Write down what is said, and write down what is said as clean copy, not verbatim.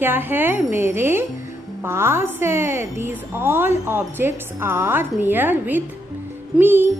क्या है? मेरे पास है। These all objects are near with me.